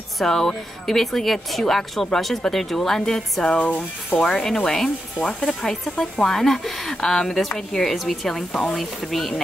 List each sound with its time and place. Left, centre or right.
0.2 s speech: centre
3.5 s speech: left
4.2 s speech: centre